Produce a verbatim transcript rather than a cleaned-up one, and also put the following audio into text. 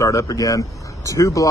Start up again. Two blocks.